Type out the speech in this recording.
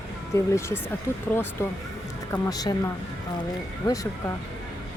Дивлячись, а тут просто така машина вишивка.